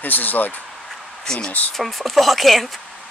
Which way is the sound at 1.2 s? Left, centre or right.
Left.